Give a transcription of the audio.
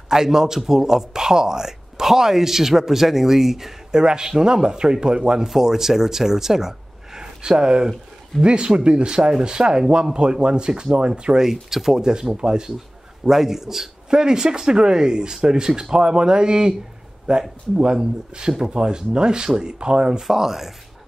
A multiple of pi. Pi is just representing the irrational number, 3.14, etc., etc., etc. So this would be the same as saying 1.1693 to 4 decimal places radians. 36 degrees, 36 pi on 180. That one simplifies nicely, pi on 5.